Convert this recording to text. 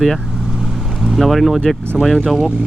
Ya, nawarin ojek sama yang cowok.